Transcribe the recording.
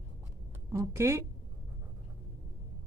OK.